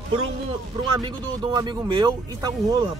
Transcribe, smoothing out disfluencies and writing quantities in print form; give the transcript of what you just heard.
Por um amigo de um amigo meu e tava um rolo, rapaz.